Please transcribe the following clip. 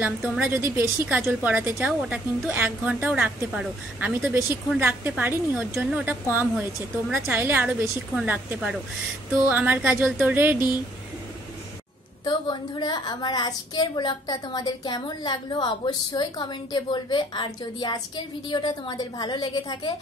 তোমরা যদি বেশি কাজল পরাতে চাও ওটা কিন্তু 1 ঘন্টাও রাখতে পারো। আমি তো বেশিক্ষণ রাখতে পারিনি, ওর জন্য ওটা কম হয়েছে। তোমরা চাইলে আরও বেশিক্ষণ রাখতে পারো। তো আমার কাজল তো রেডি। তো বন্ধুরা, আমার আজকের ব্লগটা তোমাদের কেমন লাগলো অবশ্যই কমেন্টে বলবে। আর যদি আজকের ভিডিওটা তোমাদের ভালো লেগে থাকে।